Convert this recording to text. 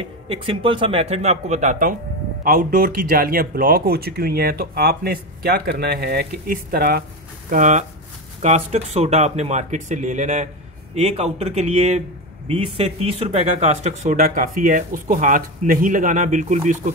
एक सिंपल सा मेथड मैं आपको बताता हूँ। आउटडोर की जालियाँ ब्लॉक हो चुकी हुई हैं, तो आपने क्या करना है कि इस तरह का कास्टिक सोडा आपने मार्केट से ले लेना है। एक आउटर के लिए 20 से 30 रुपए का कास्टिक सोडा काफ़ी है। उसको हाथ नहीं लगाना बिल्कुल भी, उसको।